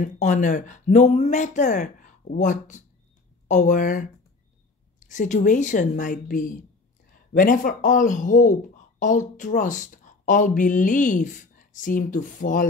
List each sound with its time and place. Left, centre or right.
0.0 s a woman's voice: left